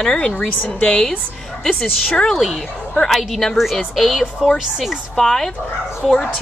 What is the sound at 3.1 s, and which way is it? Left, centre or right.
A woman's voice, centre.